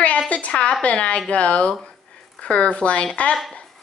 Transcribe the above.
At the top, and I go curved line up,